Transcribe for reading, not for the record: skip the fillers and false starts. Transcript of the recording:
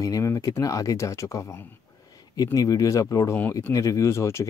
महीने में मैं कितना आगे जा चुका हुआ हूँ, इतनी वीडियोज़ अपलोड हों, इतने रिव्यूज़ हो चुके।